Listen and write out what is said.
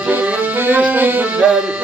Güneşli günler.